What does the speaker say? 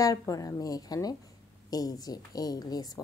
তারপর আমি এখানে এই যে এই লেস।